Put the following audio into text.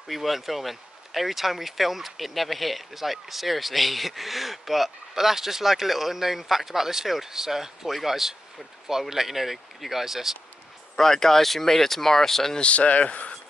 We weren't filming. Every time we filmed, it never hit. It's like, seriously. But that's just like a little known fact about this field. So I thought I would let you know you guys this. Right guys, we made it to Morrison's, so.